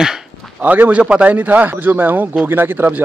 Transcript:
आगे मुझे पता ही नहीं था। अब जो मैं हूँ गोगिना की तरफ जा।